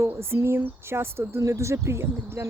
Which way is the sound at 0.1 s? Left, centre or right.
Right.